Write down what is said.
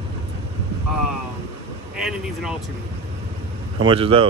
And it needs an alternator. How much is those?